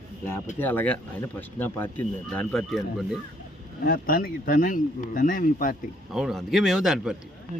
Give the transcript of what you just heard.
లేకపోతే అలాగా ఆయన ఫస్ట్ నా పార్టీ దాని పార్టీ అనుకోండి. తనే మీ పార్టీ. అవును, అందుకే మేము దాని పార్టీ.